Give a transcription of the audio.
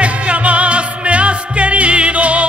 Jamás me has querido.